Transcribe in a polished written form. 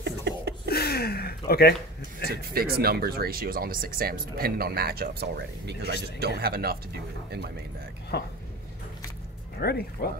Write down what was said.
Okay. To fix numbers ratios on the 6 Sams depending on matchups already, because I just don't have enough to do it in my main deck. Huh. Alrighty. Well,